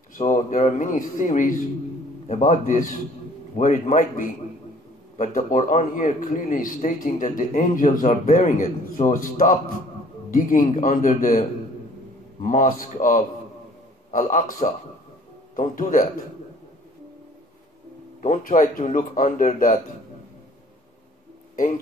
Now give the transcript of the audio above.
So there are many theories about this, where it might be, but the Quran here clearly is stating that the angels are bearing it. So stop digging under the mosque of Al-Aqsa. Don't do that. Don't try to look under that.